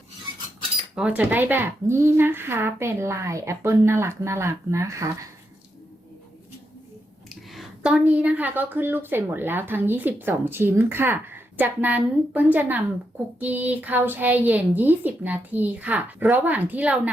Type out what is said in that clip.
ก็จะได้แบบนี้นะคะเป็นลายแอปเปิลน่ารักน่ารักนะคะ ตอนนี้นะคะก็ขึ้นรูปเสร็จหมดแล้วทั้ง 22 ชิ้นค่ะ จากนั้นเปิ้ลจะนำคุกกี้เข้าแช่เย็น 20 นาทีค่ะ ระหว่างที่เราน